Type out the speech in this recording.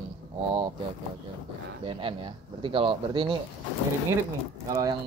Oh, oke. BNN ya. Berarti ini mirip-mirip nih. Kalau yang